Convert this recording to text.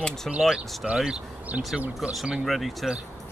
Want to light the stove until we've got something ready to